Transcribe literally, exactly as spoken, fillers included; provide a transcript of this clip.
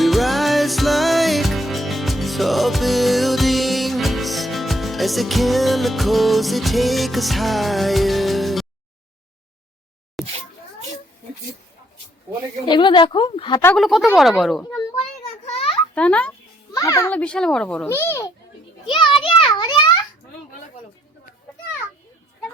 We rise like tall buildings as the chemicals, they take us higher. এগুলো দেখো, হাতাগুলো কত বড় বড়, তাই না? হাতাগুলো বিশাল বড় বড়।